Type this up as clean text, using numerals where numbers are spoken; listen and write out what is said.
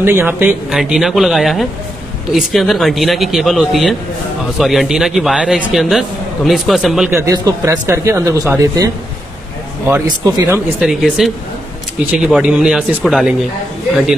हमने यहाँ पे एंटीना को लगाया है, तो इसके अंदर एंटीना की केबल होती है, सॉरी एंटीना की वायर है इसके अंदर। तो हमने इसको असेंबल कर दिया, इसको प्रेस करके अंदर घुसा देते हैं और इसको फिर हम इस तरीके से पीछे की बॉडी में हमने यहाँ से इसको डालेंगे एंटीना।